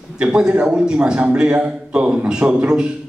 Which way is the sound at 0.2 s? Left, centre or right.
Centre.